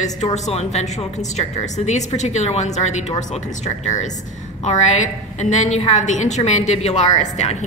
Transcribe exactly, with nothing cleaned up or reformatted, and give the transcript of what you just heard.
Dorsal and ventral constrictors. So these particular ones are the dorsal constrictors, all right? And then you have the intermandibularis down here.